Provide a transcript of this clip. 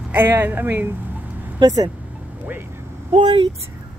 And I mean, listen. Wait. Wait.